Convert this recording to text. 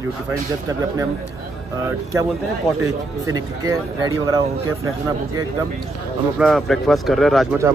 Fine. Just अभी अपने हम क्या बोलते हैं कॉटेज से निकल के रेडी वगैरह होके फ्रेशन अप होके एकदम हम अपना ब्रेकफास्ट कर रहे हैं। राजमा चावल।